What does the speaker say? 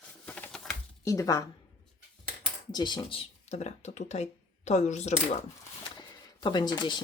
I 2. 10. Dobra, to tutaj to już zrobiłam. To będzie 10.